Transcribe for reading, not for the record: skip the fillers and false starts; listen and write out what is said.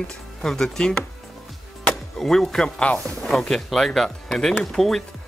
Of the thing will come out, okay, like that, and then you pull it.